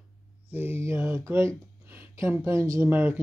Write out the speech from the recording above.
The great campaigns of the American